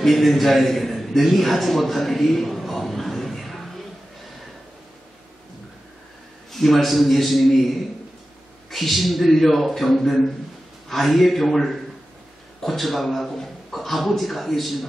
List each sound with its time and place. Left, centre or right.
0.0 s a man's voice: centre
6.5 s a man's voice: centre